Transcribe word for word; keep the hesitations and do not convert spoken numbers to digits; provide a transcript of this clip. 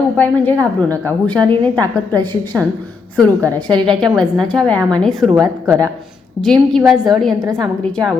उपाय म्हणजे घाबरू नका. हुशारीने ताकद प्रशिक्षण सुरू करा. शरीराच्या वजनाच्या व्यायामाने सुरुवात करा. जिम किंवा जड यंत्रसामग्रीची.